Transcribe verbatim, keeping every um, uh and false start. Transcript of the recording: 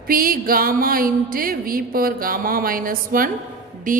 P gamma into V power gamma minus one d.